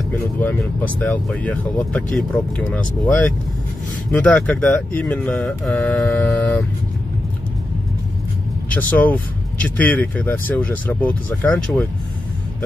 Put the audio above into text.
Минут, 2 минут постоял, поехал. Вот такие пробки у нас бывают. Ну да, когда именно часов 4, когда все уже с работы заканчивают.